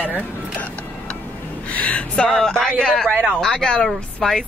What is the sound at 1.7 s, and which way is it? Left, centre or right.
Speech, left.